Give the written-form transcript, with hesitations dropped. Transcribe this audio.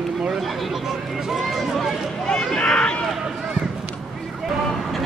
Tomorrow.